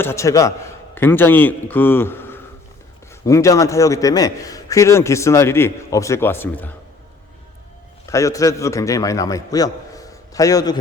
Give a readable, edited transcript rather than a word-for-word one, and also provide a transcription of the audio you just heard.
자체가 굉장히 웅장한 타이어이기 때문에 휠은 기스날 일이 없을 것 같습니다. 타이어 tread도 굉장히 많이 남아 있고요. 타이어도.